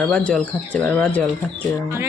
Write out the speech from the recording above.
বারবার জল খাচ্ছে, বারবার জল খাচ্ছে।